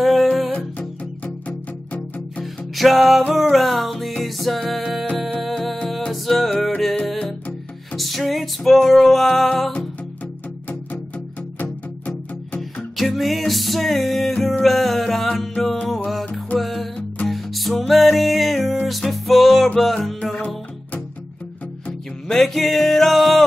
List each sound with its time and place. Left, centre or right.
0.0 s music: centre
0.5 s music: left
2.7 s music: centre
7.9 s music: centre
12.9 s music: centre
16.5 s music: centre
20.3 s music: left
22.3 s music: centre